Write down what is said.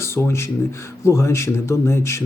Херсонщини, Луганщини, Донеччини.